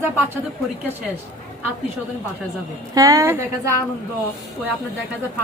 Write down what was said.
বাচ্চাদের পরীক্ষা শেষ, আত্মীয় স্বজন বাসায় যাবে, হ্যাঁ। দেখা যায় আনন্দ, ওই আপনার দেখা যায়।